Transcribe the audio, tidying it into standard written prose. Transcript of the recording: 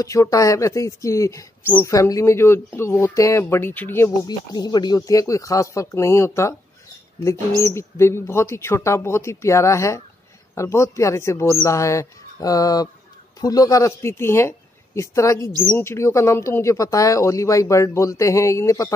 छोटा है। वैसे इसकी वो फैमिली में जो वो होते हैं बड़ी चिड़ियाँ, वो भी इतनी ही बड़ी होती हैं, कोई ख़ास फ़र्क नहीं होता। लेकिन ये बेबी बहुत ही छोटा, बहुत ही प्यारा है और बहुत प्यारे से बोल रहा है। फूलों का रस पीती हैं। इस तरह की ग्रीन चिड़ियों का नाम तो मुझे पता है, ओलिवाई बर्ड बोलते हैं इन्हें, पता।